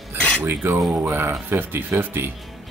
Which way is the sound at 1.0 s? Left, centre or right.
Right.